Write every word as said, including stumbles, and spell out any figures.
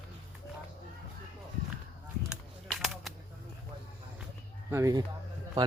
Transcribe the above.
আমি।